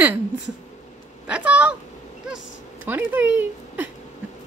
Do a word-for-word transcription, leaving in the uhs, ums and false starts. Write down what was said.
That's all. Just twenty-three.